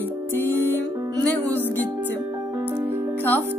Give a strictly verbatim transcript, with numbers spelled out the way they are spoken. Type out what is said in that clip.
Gittim, ne uz gittim. Kaf.